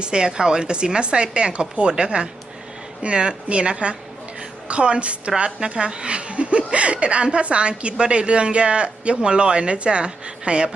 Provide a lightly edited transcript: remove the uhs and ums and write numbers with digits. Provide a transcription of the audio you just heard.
แช่เข้าเอ็นก็สิมาใส่แป้งข้าวโพดเด้อค่ะ นี่นะคะ cornstarch นะคะ เอ็ดอ่านภาษาอังกฤษบ่ได้เรื่องอย่าหัวลอยนะจ๊ะให้อ